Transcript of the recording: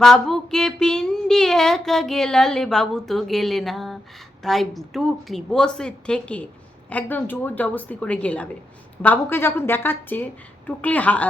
বাবুকে পিন্ডি একা গেলালে বাবু তো গেলে না। তাই টুকলি বসে থেকে একদম জোর জবস্তি করে গেলাবে। বাবুকে যখন দেখাচ্ছে টুকলি।